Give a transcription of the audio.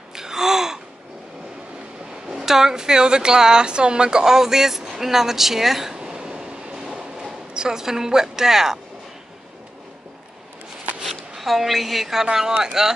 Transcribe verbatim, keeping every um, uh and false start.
Don't feel the glass. Oh my god. Oh, there's another chair. So it's been whipped out. Holy heck, I don't like this.